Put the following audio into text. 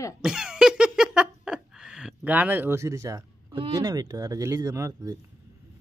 గాన ఓ శిరీష, కొద్దినే పెట్టు, అక్కడ గలీజ్గా కనబడుతుంది.